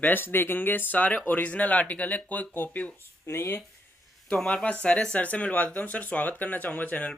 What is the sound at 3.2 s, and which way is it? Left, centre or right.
Speech, left.